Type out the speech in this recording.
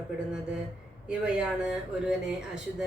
പ്പെടുന്നത്. ഇവയാണ് ഒരുവനെ അശുദ്ധ.